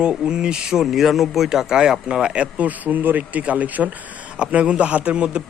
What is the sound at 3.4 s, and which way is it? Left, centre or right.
A man's voice, right.